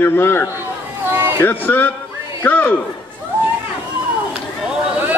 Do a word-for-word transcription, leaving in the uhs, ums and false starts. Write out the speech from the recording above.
Your mark. Get set, go!